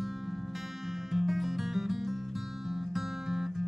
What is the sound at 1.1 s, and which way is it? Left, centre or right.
Music, centre.